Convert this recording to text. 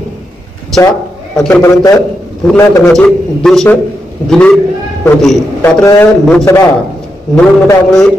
च्या अखेरपर्यंत पूर्ण करण्याचे उद्देश दिले होते. मात्र लोकसभा निवडणुकामुळे.